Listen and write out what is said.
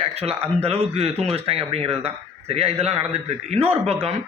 ஆக்சுவலாக அந்த அளவுக்கு தூங்க வச்சிட்டாங்க அப்படிங்கிறது தான். சரியா? இதெல்லாம் நடந்துட்டு இருக்கு. இன்னொரு பக்கம்.